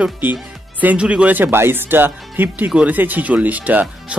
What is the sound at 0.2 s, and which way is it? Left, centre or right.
Speech, right.